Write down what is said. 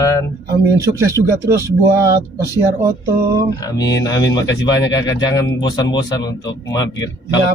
Amin. Sukses juga terus buat Pasiar Oto. Amin, amin. Makasih banyak, Kaka. Jangan bosan-bosan untuk mampir. Kalau